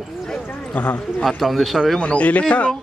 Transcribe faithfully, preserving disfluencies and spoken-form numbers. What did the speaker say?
Ajá. Hasta donde sabemos no. Él está... Pero